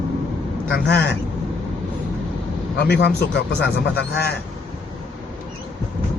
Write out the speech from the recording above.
ทั้งห้า เรามีความสุขกับประสาทสัมผัสทั้งห้า